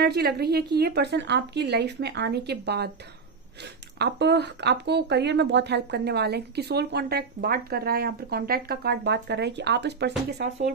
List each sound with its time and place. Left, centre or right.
0.0 s speech: right
4.0 s speech: right